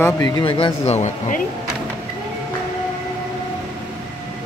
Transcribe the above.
Stop it, you get my glasses all wet. Oh. Ready?